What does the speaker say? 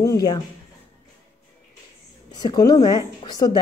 Unghia. Secondo me questo